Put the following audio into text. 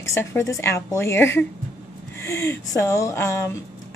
Except for this apple here. So